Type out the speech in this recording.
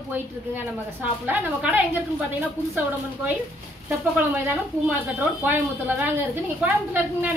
போயிட்டு இருக்குங்க நம்ம ஷாப்பில். நம்ம கடை எங்கே இருக்குன்னு பார்த்தீங்கன்னா புதுசா உடம்பன் கோயில், தெப்பக்குளம் மைதானம், பூ மார்க்கெட் ரோடு, கோயம்புத்தூர்ல தாங்க இருக்குது. நீங்கள் கோயம்புத்தூர்ல இருக்கீங்கன்னா.